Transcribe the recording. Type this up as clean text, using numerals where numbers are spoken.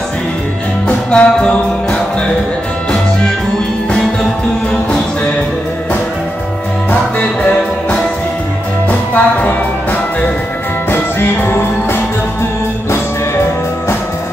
Gì khúc ca không nặng nề, được gì vui khi tâm tư tuổi trẻ. Hát tên em ngại gì khúc ca không nặng nề, được gì vui khi tâm tư tuổi trẻ.